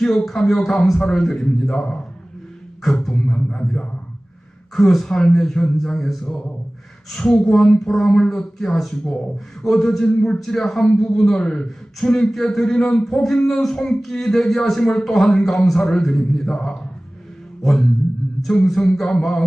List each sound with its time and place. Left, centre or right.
0.0 s a man's voice: centre
4.7 s a man's voice: centre
9.6 s a sound: centre
10.4 s a man's voice: centre
12.8 s speech: centre
13.1 s a man's voice: centre
18.4 s a sound: centre